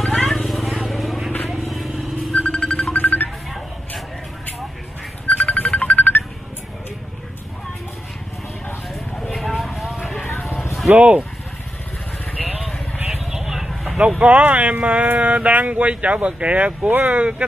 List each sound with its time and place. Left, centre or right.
0.3 s vehicle: centre
2.5 s music: left
5.3 s music: left
9.3 s a sound: centre
10.9 s speech: right
12.4 s vehicle: centre
13.9 s speech: centre
16.9 s speech: right
17.2 s speech: right